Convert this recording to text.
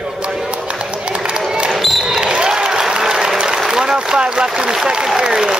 1:05 left in the second period.